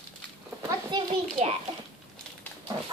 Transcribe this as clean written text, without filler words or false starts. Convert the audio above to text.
What did we get?